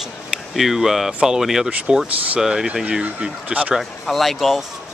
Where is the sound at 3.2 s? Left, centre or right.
Right.